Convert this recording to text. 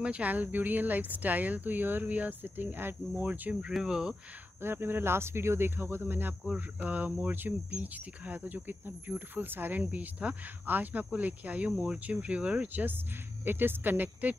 My channel Beauty and Lifestyle. तो here we are sitting at Morjim river. अगर आपने मेरा लास्ट video देखा होगा तो मैंने आपको मोरजिम बीच दिखाया था, जो कि इतना beautiful silent beach था। आज मैं आपको लेके आई हूँ Morjim river. Just it is connected.